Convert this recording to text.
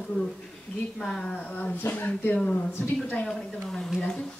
गीतमा हुन्छ नि, त्यो सुटिङको टाइममा पनि एकदम रमाइलो भइरहेको थियो।